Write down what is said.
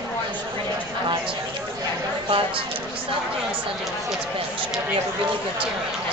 But Saturday and Sunday it's benched, but we have a really good team.